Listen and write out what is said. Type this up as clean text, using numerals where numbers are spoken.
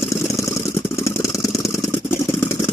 (no speech)